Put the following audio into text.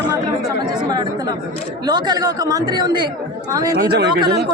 మాత్రం సమంజసం అని అడుగుతున్నాం. లోకల్ గా ఒక మంత్రి ఉంది, ఆమె లోకల్.